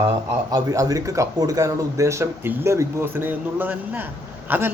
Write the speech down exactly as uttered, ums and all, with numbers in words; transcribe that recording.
അവർക്ക് കപ്പ് കൊടുക്കാനുള്ള ഉദ്ദേശം ഇല്ല ബിഗ് ബോസിന് എന്നുള്ളതല്ല, അതല്ല.